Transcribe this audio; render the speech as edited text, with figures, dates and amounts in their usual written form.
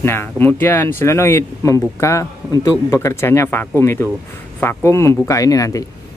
Nah, kemudian solenoid membuka untuk bekerjanya vakum itu. Vakum membuka ini nanti.